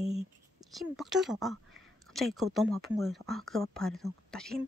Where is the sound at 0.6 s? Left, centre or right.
Centre.